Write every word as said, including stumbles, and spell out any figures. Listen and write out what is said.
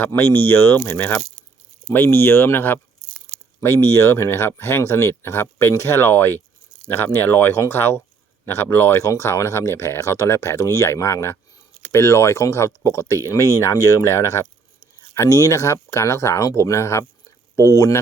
ครับไม่มีเยิ้มเห็นไหมครับ ไม่มีเยิ้มนะครับ ไม่มีเยิ้มเห็นไหมครับ แห้งสนิทนะครับ เป็นแค่รอยนะครับ เนี่ยรอยของเขานะครับ รอยของเขานะครับ เนี่ยแผลเขาตอนแรกแผลตรงนี้ใหญ่มากนะ เป็นรอยของเขาปกติไม่มีน้ำเยิ้มแล้วนะครับ อันนี้นะครับการรักษาของผมนะครับ ปูนนะ